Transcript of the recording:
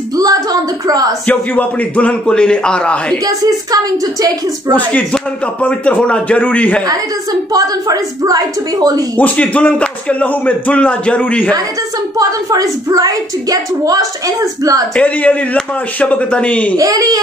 Blood on the cross. क्योंकि वो अपनी दुल्हन को लेने आ रहा है। Because he's coming to take his bride. उसकी दुल्हन का पवित्र होना जरूरी है। And it is important for his bride to be holy. उसकी दुल्हन का उसके लहू में धुलना जरूरी है। And it is important for his bride to get washed in his blood. Eli Eli Lama शबक्तनी। Eli.